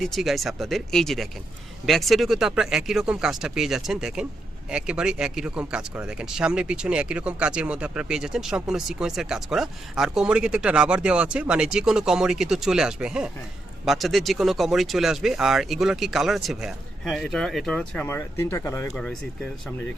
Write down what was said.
দিচ্ছি গাইস আপনাদের। এই যে দেখেন, ব্যাক সাইডেও কিন্তু আপনারা একই রকম কাজটা পেয়ে যাচ্ছেন। দেখেন একেবারে একই রকম কাজ করা। দেখেন সামনে পিছনে একই রকম কাজের মধ্যে আপনারা পেয়ে যাচ্ছেন, সম্পূর্ণ সিকোয়েন্সের কাজ করা। আর কোমরে কিন্তু একটা রাবার দেওয়া আছে, মানে যে কোনো কোমরে কিন্তু চলে আসবে। হ্যাঁ, বাচ্চাদের যে কোনো কোমরেই চলে আসবে। আর এগুলোর কি কালার আছে ভাইয়া? হ্যাঁ, এটা হচ্ছে আমার তিনটা কালারে করা হয়েছে ঈদকে সামনে রেখে।